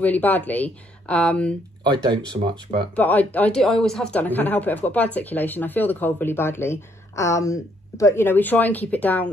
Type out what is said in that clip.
Really badly. I don't so much, but I do. I always have done. I can't help it. I've got bad circulation. I feel the cold really badly. But you know, we try and keep it down.